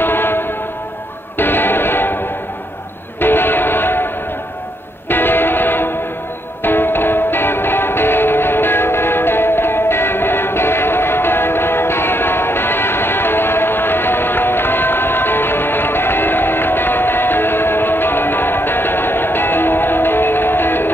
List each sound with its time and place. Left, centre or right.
0.0 s a sound: left
1.4 s music: left
3.2 s music: left
5.1 s music: left